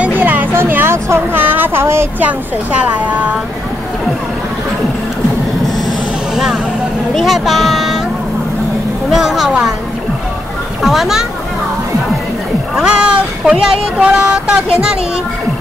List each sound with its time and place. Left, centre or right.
0.0 s a sound: right
2.2 s a woman's voice: right
6.3 s speech: centre
9.1 s speech: centre
10.8 s speech: centre
12.7 s speech: centre